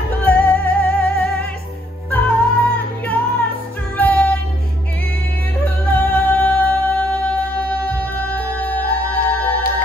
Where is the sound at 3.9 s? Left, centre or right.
Centre.